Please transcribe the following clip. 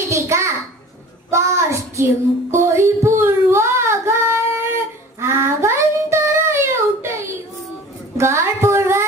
पश्चिम कोही पूर्व घर, आँगन तर एउटै हो। घर पूर्व।